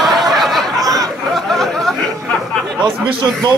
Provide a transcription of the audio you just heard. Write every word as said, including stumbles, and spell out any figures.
Was Misch und No.